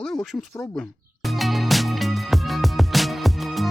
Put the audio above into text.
Але, в общем, спробуємо.